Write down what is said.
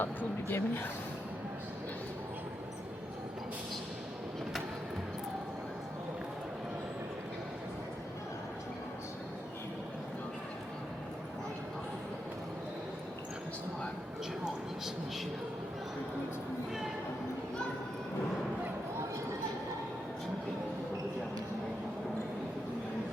Pour du gaming. At this time, General Yi Sun-shin.